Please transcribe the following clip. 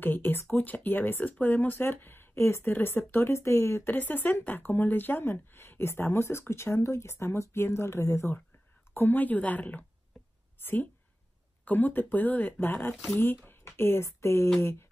Ok, escucha. Y a veces podemos ser receptores de 360, como les llaman. Estamos escuchando y estamos viendo alrededor. ¿Cómo ayudarlo? ¿Sí? ¿Cómo te puedo dar a ti